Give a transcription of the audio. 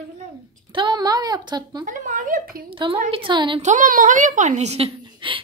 Tamam, mavi yap tatlım. Hani mavi yapayım. Tamam bir tanem. Tamam, mavi yap anneciğim.